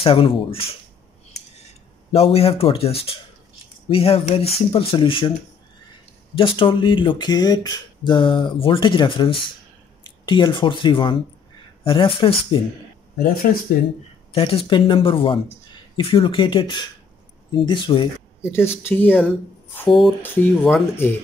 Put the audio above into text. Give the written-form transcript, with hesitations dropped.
7 volts. Now we have to adjust. We have very simple solution. Just only locate the voltage reference TL431 reference pin, that is pin number 1. If you locate it in this way, it is TL431A.